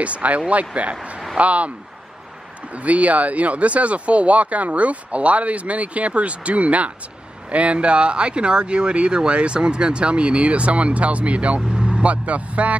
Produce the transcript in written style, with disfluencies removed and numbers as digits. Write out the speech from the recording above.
I like that. You know, this has a full walk-on roof. A lot of these mini campers do not. And I can argue it either way. Someone's gonna tell me you need it. Someone tells me you don't. But the fact